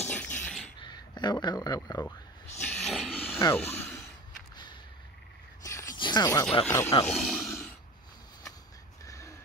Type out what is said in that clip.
Ow, ow, ow, ow. Ow. Ow, ow, ow, ow, ow.